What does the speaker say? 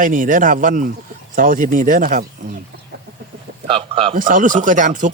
นี่เด้อนะครับ วันเสาร์อาทิตย์นี้เด้อนะครับ ครับครับ เสาร์หรือศุกร์อาจารย์ศุกร์